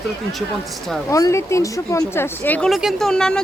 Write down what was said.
350 টাকা। অনলি 350। এগুলো কিন্তু অন্যান্য।